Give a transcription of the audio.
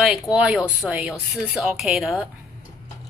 所以锅有水有湿是 OK 的。